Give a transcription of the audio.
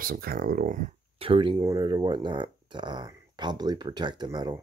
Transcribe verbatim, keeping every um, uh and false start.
Some kind of little coating on it or whatnot to uh, probably protect the metal.